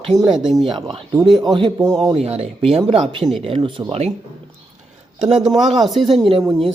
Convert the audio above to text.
ထိမ့်မနိုင်သိမ့်မရပါ။လူတွေအော်ဟစ်ပုံးအောင်နေရတယ်။ဗျံပရာဖြစ်နေတယ်လို့ဆိုပါတယ်။သေနတ်သမားကစေ့စပ်ညှိနှိုင်းမှုညင်း